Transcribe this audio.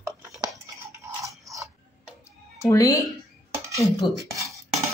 புளி, உப்பு.